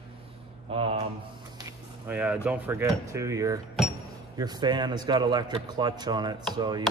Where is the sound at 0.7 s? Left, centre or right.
Right.